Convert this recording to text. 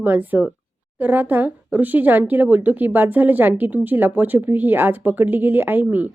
माणसं. तर आता ऋषी जानकीला बोलतो की बाद झालं जानकी, तुमची लपवाछपवी ही आज पकडली गेली आहे मी.